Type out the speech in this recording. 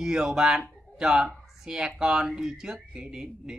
Nhiều bạn chọn xe con đi trước, kế đến.